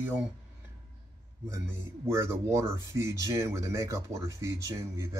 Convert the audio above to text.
Where the water feeds in, where the makeup water feeds in, we've